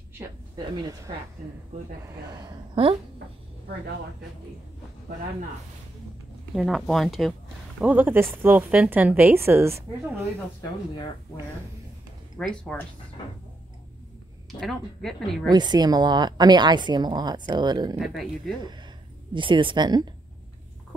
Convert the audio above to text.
Chipped. I mean, it's cracked and glued back together. Huh? For $1.50. But I'm not. You're not going to. Oh, look at this little Fenton vases. Here's a Louisville stoneware racehorse. I don't get many We see them a lot. I mean, I see them a lot, so it I bet you do. You see this Fenton?